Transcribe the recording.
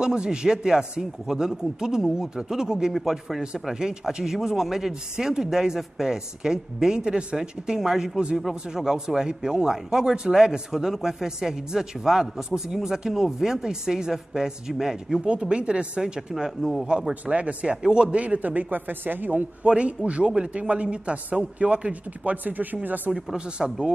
Falamos de GTA V, rodando com tudo no Ultra, tudo que o game pode fornecer pra gente, atingimos uma média de 110 FPS, que é bem interessante e tem margem inclusive para você jogar o seu RP online. Hogwarts Legacy, rodando com FSR desativado, nós conseguimos aqui 96 FPS de média. E um ponto bem interessante aqui no Hogwarts Legacy é, eu rodei ele também com FSR on, porém o jogo ele tem uma limitação que eu acredito que pode ser de otimização de processador.